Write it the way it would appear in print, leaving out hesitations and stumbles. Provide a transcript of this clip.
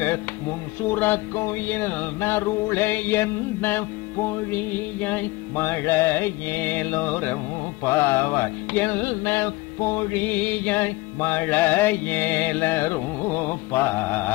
முன் சுரக்கும் நருளை என்ன பொழியாய் மழையேலோரம் பாவாய் என்ன பொழியாய் மழையேலரும்.